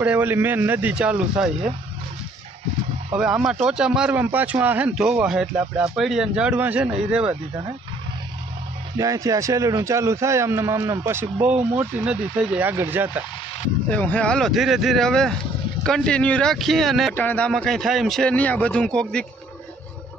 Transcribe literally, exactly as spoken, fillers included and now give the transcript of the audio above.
આપણે ઓલી મેન નદી ચાલુ થાય છે. હવે આમાં ટોચા મારવામાં પાછું આ હે ને ધોવા હે, એટલે આપણે આ પૈડિયાને ઝાડવા છે ને એ રહેવા દીધા હે. જ્યાંથી આ શેલડું ચાલુ થાય આમને આમને પછી બહુ મોટી નદી થઈ જાય આગળ જતા એવું હે. હાલો ધીરે ધીરે હવે કન્ટિન્યુ રાખીએ અને અટાણે આમાં કંઈ થાય એમ છે નહીં. આ બધું કોક દી.